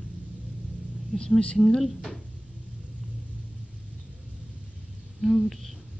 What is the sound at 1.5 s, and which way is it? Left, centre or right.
Speech, centre.